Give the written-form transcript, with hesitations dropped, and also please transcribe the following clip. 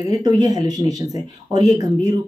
तो ये हेलुसिनेशंस है और ये गंभीर रूप।